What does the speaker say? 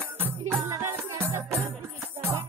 (no speech)